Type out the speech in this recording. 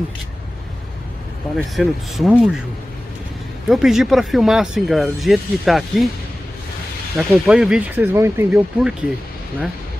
Parecendo sujo. Eu pedi para filmar assim, galera, do jeito que tá aqui. Acompanhe o vídeo que vocês vão entender o porquê, né?